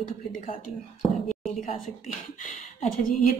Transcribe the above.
तो फिर दिखाती हूँ, अभी नहीं दिखा सकती। अच्छा जी, ये।